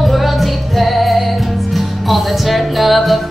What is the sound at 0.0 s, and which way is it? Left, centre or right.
Music, centre.